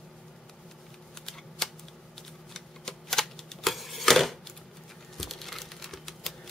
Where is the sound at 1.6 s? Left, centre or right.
Centre.